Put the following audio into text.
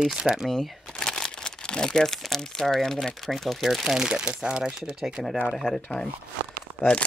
Sent me. And I guess, I'm sorry, I'm going to crinkle here trying to get this out. I should have taken it out ahead of time. But